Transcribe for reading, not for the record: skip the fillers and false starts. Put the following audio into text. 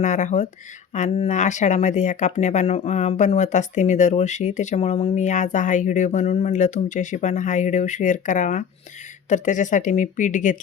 आहोत आणि आषाढामध्ये ह्या कापण्या बनवत असते मी दरवर्षी. त्याच्यामुळं मग मी आज हा व्हिडिओ बनवून म्हणलं तुमच्याशी पण हा व्हिडिओ शेअर करावा. तर त्याच्यासाठी मी पीठ घेतलं.